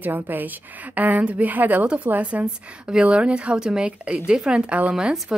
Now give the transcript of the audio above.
Patreon page. And we had a lot of lessons. We learned how to make different elements. For